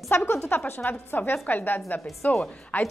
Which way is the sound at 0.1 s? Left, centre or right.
Left.